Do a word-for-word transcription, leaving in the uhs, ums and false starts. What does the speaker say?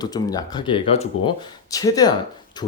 좀 약하게 해가지고 최대한.